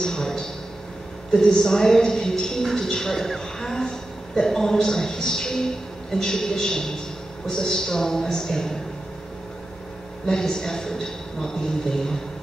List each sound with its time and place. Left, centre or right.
0.0 s a man's voice: centre
10.2 s a woman's voice: centre